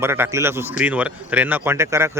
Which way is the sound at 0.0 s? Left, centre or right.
Centre.